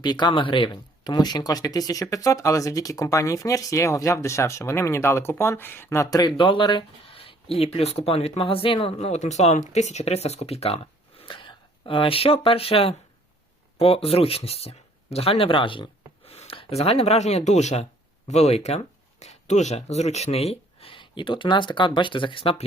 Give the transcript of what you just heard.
Копійками гривень. Тому що він коштує 1500, але завдяки компанії FNIRSI я його взяв дешевше. Вони мені дали купон на 3 долари і плюс купон від магазину, ну, тим словом, 1300 з копійками. Що перше по зручності? Загальне враження. Загальне враження дуже велике, дуже зручний. І тут у нас така, бачите, захисна плівка.